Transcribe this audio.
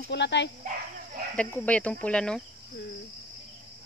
Pula tay. Dagko ba itong pula, no?